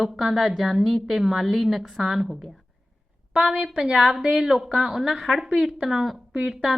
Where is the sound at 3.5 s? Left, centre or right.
Centre.